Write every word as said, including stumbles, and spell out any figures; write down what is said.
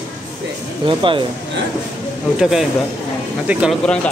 Berapa ya? Udah kayak Mbak. Nanti kalau kurang tak.